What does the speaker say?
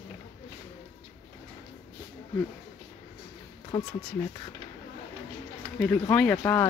30 cm. Mais le grand, il n'y a pas.